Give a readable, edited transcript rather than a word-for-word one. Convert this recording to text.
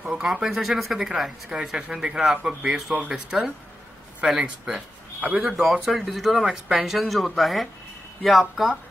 और कहाँ पे इंसर्शन इसका दिख रहा है? इसका इंसर्शन दिख रहा है आपको base of distal phalanx पे। अब ये जो dorsal digitorum expansion जो होता है ये आपका